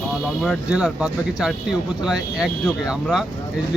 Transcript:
লালমনিরহাট জেলার বাদবাকি 4টি উপজেলায় একযোগে আমরা এই।